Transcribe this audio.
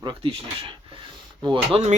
Практичніше. Вот, он.